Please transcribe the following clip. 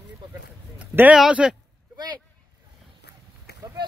दे यहाँ से।